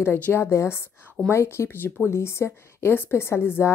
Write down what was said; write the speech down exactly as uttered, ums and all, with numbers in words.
Dia dez, uma equipe de polícia especializada.